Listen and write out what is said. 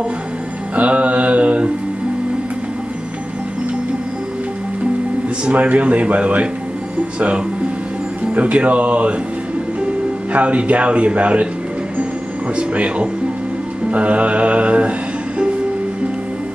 This is my real name, by the way, so don't get all howdy-dowdy about it. Of course, male.